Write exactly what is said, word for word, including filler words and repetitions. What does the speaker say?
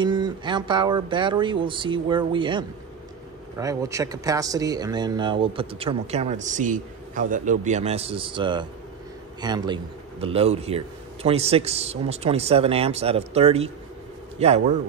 Amp hour battery. We'll see where we end. All right, we'll check capacity, and then uh, we'll put the thermal camera to see how that little B M S is uh, handling the load here. twenty-six, almost twenty-seven amps out of thirty. Yeah, we're,